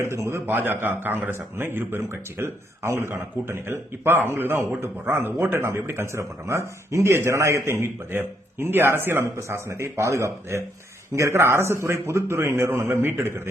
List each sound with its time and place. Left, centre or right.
0.0 s a man's voice: right